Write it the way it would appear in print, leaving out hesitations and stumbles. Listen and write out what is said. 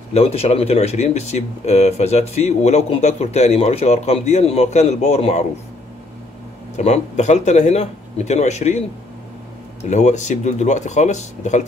لو انت شغال 220 بتسيب فازات فيه، ولو conductor تاني معلوش الأرقام دي مكان ال power معروف. تمام. دخلت أنا هنا 220 اللي هو سيب دول دلوقتي خالص، دخلت.